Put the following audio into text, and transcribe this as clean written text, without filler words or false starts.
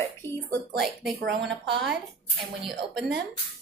Peas look like they grow in a pod, and when you open them,